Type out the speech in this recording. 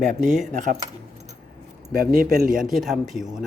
แบบนี้นะครับ แบบนี้เป็นเหรียญที่ทำผิว